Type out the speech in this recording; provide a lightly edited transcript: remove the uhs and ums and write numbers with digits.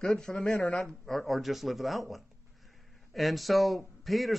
Good for the men, or not, or just live without one. And so Peter's